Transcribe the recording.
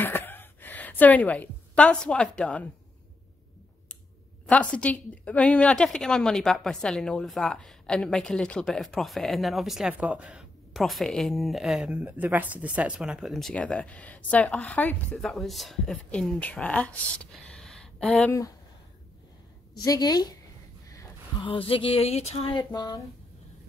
So anyway, that's what I've done. That's a deep, I mean, I definitely get my money back by selling all of that and make a little bit of profit. And then obviously I've got profit in the rest of the sets when I put them together. So I hope that that was of interest. Ziggy? Oh, Ziggy, are you tired, man?